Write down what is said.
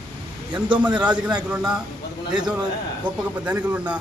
ఎంతోమంది రాజకీయ నాయకులున్నా, దేశంలో గొప్ప గొప్ప ధనికులున్నా.